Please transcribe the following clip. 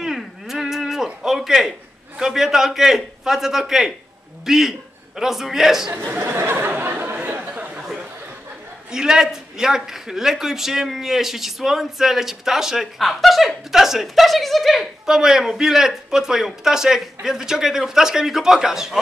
Okej. Kobieta okej, facet okej. Bi, rozumiesz? I let, jak lekko i przyjemnie świeci słońce, leci ptaszek. A, ptaszek! Ptaszek! Ptaszek jest okej! Po mojemu bilet, po twojemu ptaszek, więc wyciągaj tego ptaszka i mi go pokaż.